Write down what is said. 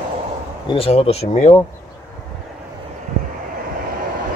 Είναι σε αυτό το σημείο.